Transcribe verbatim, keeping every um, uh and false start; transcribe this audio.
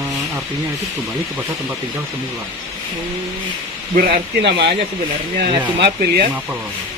Artinya itu kembali kepada tempat tinggal semula. Oh, berarti namanya sebenarnya Ya, Tumapel ya? Tumapel.